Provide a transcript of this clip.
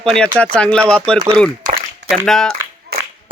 आपण याचा चांगला वापर करून त्यांना.